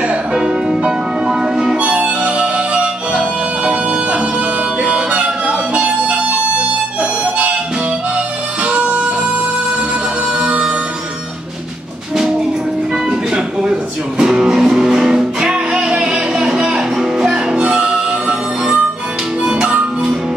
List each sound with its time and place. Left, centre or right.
0.1 s music: right
1.8 s music: right
7.0 s harmonica: right
8.6 s music: right
13.3 s music: right
19.4 s music: right